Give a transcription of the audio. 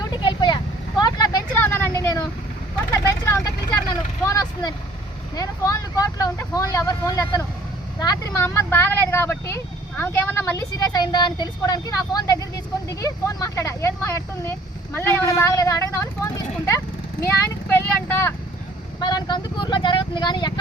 డ్యూటీకి వెళ్ళిపోయా. కోర్టులో బెంచ్లో ఉన్నానండి నేను. కోర్టులో బెంచ్లో ఉంటే పిలిచారు నన్ను, ఫోన్ వస్తుందని. నేను ఫోన్లు కోర్టులో ఉంటే ఫోన్లు ఎవరు ఫోన్లు ఎత్తను. రాత్రి మా అమ్మకి బాగలేదు కాబట్టి ఆమెకేమన్నా మళ్ళీ సీరియస్ అయిందా అని తెలుసుకోవడానికి నా ఫోన్ దగ్గర తీసుకొని దిగి ఫోన్ మాట్లాడా. ఏది మా ఎట్టుంది, మళ్ళీ ఏమైనా బాగలేదా అడగదామని ఫోన్ తీసుకుంటే మీ ఆయనకి పెళ్ళి అంట పలానా కందుకూరులో జరుగుతుంది కానీ ఎక్కడ.